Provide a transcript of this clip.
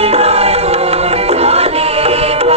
নয়ন জলে।